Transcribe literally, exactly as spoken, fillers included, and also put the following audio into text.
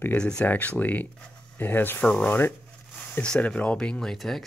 because it's actually, it has fur on it instead of it all being latex.